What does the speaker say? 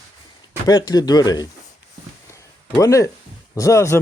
Петлі дверей. Вони за.